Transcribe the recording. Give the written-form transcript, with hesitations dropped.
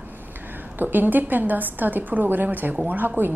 또 independent study 프로그램을 제공을 하고.